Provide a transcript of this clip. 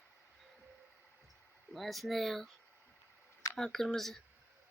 Burası ne ya? Ha, kırmızı.